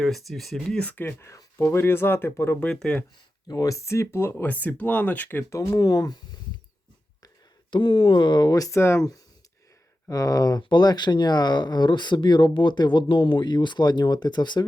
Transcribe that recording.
Ось ці всі ліски, повирізати, поробити ось ці планочки. Тому ось це полегшення собі роботи в одному і ускладнювати це все.